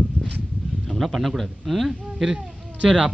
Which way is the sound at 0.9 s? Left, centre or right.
Centre.